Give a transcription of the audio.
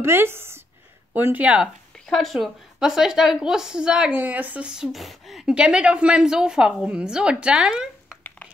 Biss. Und ja, Pikachu. Was soll ich da groß zu sagen? Es ist gammelt auf meinem Sofa rum. So, dann.